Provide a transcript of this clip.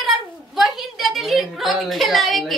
बहिन दे देली रोटी खिलावे के।